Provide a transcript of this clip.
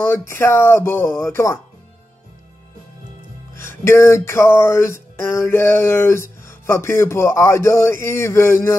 Cowboy. Come on. Getting cards and letters from people I don't even know.